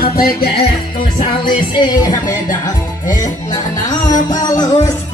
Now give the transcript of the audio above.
Tege ku salisih beda, lana palus.